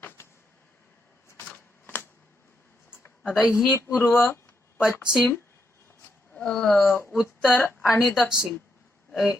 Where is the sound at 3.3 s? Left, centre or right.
Centre.